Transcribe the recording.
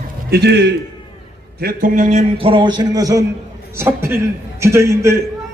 이제 대통령님 돌아오시는 것은 사필 규정인데.